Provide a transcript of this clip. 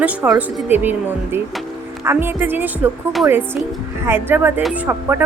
সরস্বতী দেবীর মন্দির। আমি একটা জিনিস লক্ষ্য করেছি, হায়দ্রাবাদের সবকটা